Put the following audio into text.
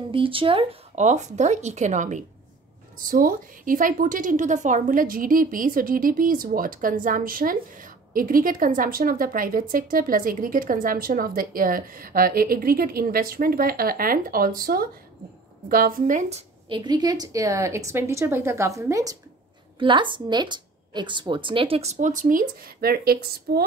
Expenditure of the economy. So if I put it into the formula GDP, so GDP is what? Consumption, aggregate consumption of the private sector plus aggregate consumption of the aggregate investment by and also government aggregate expenditure by the government plus net exports. Net exports means where